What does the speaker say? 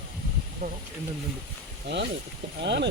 ആണ് ആണ്.